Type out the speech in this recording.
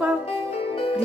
Qua.